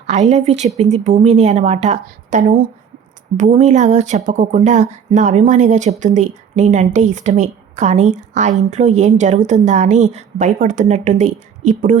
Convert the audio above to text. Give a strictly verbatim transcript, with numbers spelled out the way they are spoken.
I love you చెప్పింది భూమిని అనమాట. తను భూమిలాగా చెప్పుకోకుండా నా అభిమానిగా చెప్తుంది. నేనంటే ఇష్టమే, కానీ ఆ ఇంట్లో ఏం జరుగుతుందా అని భయపడుతున్నట్టుంది. ఇప్పుడు.